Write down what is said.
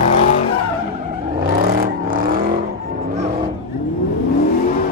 (no speech)